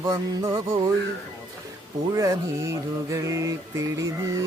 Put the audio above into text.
വന്നുപോയി പുഴമീനുകൾ തെളിനീ.